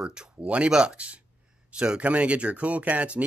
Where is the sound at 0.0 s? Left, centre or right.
Right.